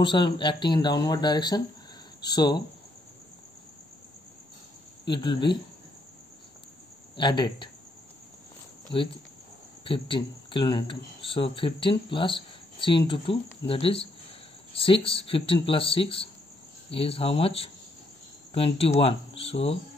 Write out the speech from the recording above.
Force are acting in downward direction, so it will be added with 15 kilonewton. So 15 plus 3 into 2, that is 6. 15 plus 6 is how much? 21. So